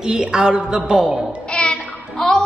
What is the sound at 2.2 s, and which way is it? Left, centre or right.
Music, centre.